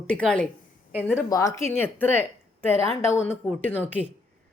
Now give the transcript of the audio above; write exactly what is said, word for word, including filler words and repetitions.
കൂട്ടിക്കാളി, എന്നിട്ട് ബാക്കി ഇനി എത്ര തരാണ്ടാവും ഒന്ന് കൂട്ടി നോക്കി.